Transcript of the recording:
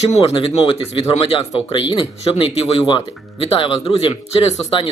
Чи можна відмовитись від громадянства України, щоб не йти воювати? Вітаю вас, друзі! Через останні